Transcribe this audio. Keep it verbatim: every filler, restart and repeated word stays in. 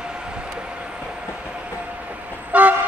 (no speech)